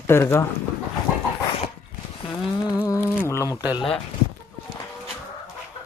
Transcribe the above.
முட்டை இருக்கா? உள்ள முட்டை இல்லை.